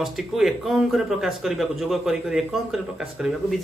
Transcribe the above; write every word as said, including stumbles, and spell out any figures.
ସମଷ୍ଟିକୁ ଏକ ଅଙ୍କରେ ପ୍ରକାଶ କରିବାକୁ, ଯୋଗ କରି କରି ଏକ ଅଙ୍କରେ ପ୍ରକାଶ କରିବାକୁ।